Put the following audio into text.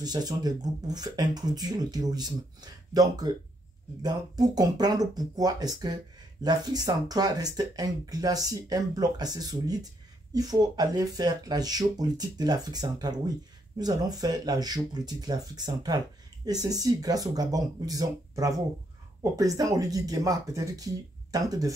Association des groupes pour introduire le terrorisme. Donc, pour comprendre pourquoi est-ce que l'Afrique centrale reste un glacis, un bloc assez solide, il faut aller faire la géopolitique de l'Afrique centrale. Oui, nous allons faire la géopolitique de l'Afrique centrale. Et ceci grâce au Gabon. Nous disons bravo au président Oligui Nguema, peut-être qui tente de